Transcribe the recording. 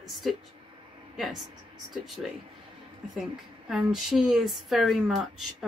Stitchley, I think, and she is very much